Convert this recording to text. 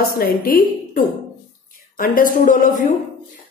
92. Understood all of you?